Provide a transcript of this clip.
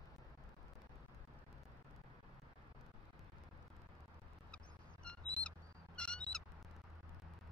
(no speech)